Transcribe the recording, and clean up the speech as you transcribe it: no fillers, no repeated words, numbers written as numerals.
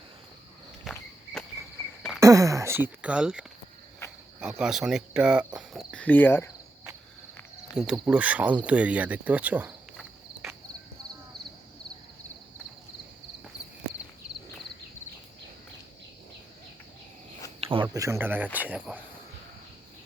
শীতকাল, আকাশ অনেকটা ক্লিয়ার, কিন্তু পুরো শান্ত এরিয়া, দেখতে পাচ্ছ? আমার পেছনটা দেখাচ্ছি, দেখো।